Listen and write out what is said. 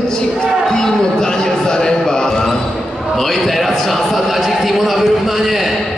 Dzik Teamu Daniel Zaremba. No i teraz szansa dla Dzik Teamu na wyrównanie.